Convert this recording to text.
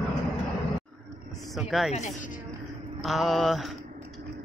So guys,